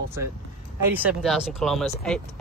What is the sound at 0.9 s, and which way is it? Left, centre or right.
Speech, centre.